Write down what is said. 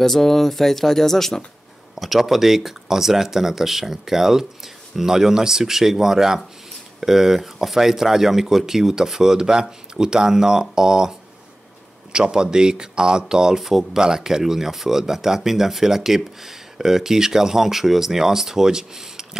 Ez a fejtrágyázásnak? A csapadék az rettenetesen kell, nagyon nagy szükség van rá. A fejtrágya, amikor kijut a földbe, utána a csapadék által fog belekerülni a földbe. Tehát mindenféleképp ki is kell hangsúlyozni azt, hogy